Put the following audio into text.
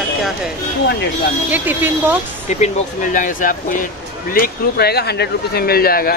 क्या है? 200 का। ये tiffin box? Tiffin box मिल जाएंगे जैसे आपको, ये लीक प्रूफ रहेगा, 100 रुपीज़ में मिल जाएगा।